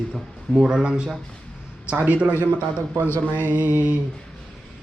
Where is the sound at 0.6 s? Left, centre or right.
Centre.